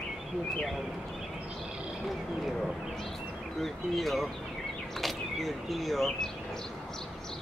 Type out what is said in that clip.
Good girl. Good heel. Good heel. Good heel.